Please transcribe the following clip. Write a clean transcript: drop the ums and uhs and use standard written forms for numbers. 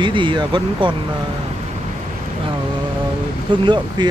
Thì vẫn còn thương lượng khi.